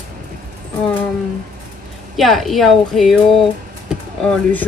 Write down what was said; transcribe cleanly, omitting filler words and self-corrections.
Il y a Oreo, le.